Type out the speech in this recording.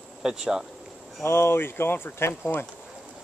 Headshot. Oh, he's going for 10 points.